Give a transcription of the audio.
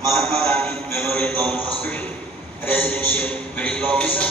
Mahatma Gandhi Memorial Government Hospital, Residential Medical Officer.